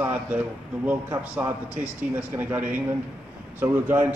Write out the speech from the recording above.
Side, the World Cup side, the test team that's going to go to England. So we'll go into